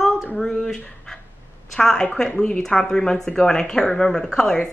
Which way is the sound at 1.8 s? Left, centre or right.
Centre.